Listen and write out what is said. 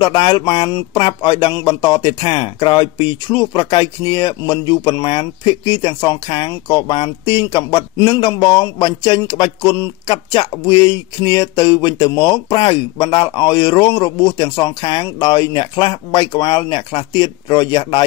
ដដែលបានប្រាប់ឲ្យដឹងបន្តទៀតថា ក្រោយពីឈ្លោះប្រកែកគ្នាមិនយូរប៉ុន្មាន ភាគីទាំងសងខាងក៏បានទាញកាំបិតនិងដំបងបញ្ចេញក្បាច់គុណកាប់ចាក់វាយគ្នាទៅវិញទៅមក ប្រាវបណ្ដាលឲ្យរងរបួសទាំងសងខាង ដោយអ្នកខ្លះបែកក្បាល អ្នកខ្លះទៀតរយះដៃ។